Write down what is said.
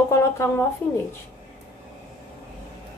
Vou colocar um alfinete.